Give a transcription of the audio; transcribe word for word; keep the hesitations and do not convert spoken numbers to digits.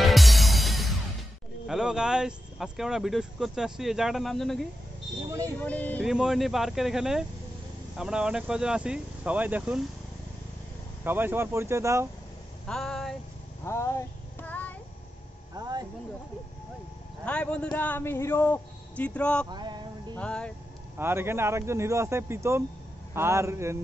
Hello guys, আজকে আমরা video shoot করতে আসছি। এই জায়গাটার নাম যেন কি? ত্রিমোহিনী পার্কের এখানে আমরা অনেক কজন আছি, সবাই দেখুন, সবাই সবার পরিচয় দাও। High high high high বন্ধুরা, আমি হিরো চিত্রক। হাই। আর এখানে আরেকজন হিরো আছে প্রীতম, আর।